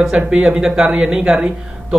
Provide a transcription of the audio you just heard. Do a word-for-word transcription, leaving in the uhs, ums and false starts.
Website पे अभी तक कर रही है, नहीं कर रही। तो।